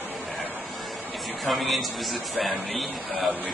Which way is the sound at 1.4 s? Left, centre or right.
Centre.